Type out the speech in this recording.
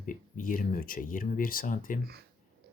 23'e 21 santim.